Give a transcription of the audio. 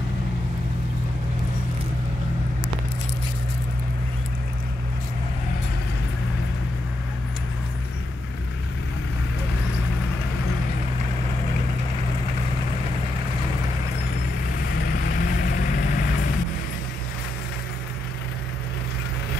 (no speech)